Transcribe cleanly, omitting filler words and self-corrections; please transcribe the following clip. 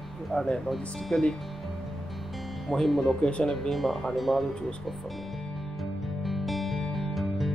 އަނެއް ލޮޖިސްޓިކަލީ މުހިއްމު ލޮކޭޝަނެއް ވީމަ ހަނިމާދޫ ޗޫސް ކޮށްފަ މި.